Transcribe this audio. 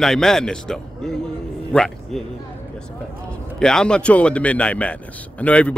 Midnight Madness, though. Yeah. Right. Yeah. That's a fact. Yeah, I'm not talking about the Midnight Madness. I know everybody.